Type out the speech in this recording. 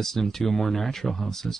System to a more natural health system.